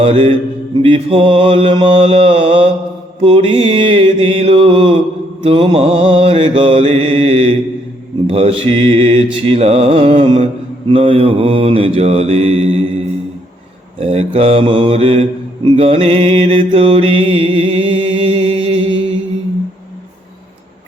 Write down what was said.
বিফল মালা পরিয়ে দিল তোমার গলে, ভাসিয়েছিলাম নয়ন জলে। একা মোর গানের তরী।